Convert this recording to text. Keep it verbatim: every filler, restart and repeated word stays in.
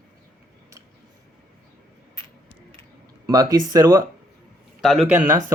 बाकी सर्व तालुक्यांना.